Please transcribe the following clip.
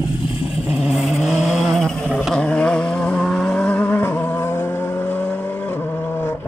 (no speech)